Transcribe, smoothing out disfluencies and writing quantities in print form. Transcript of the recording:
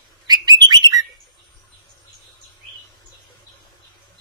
(no speech)